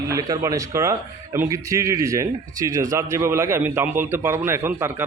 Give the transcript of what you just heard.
Lacquer varnish করা, এমনকি 3D design, যার যেভাবে লাগে। আমি দাম বলতে পারবো না এখন, তার কারণ।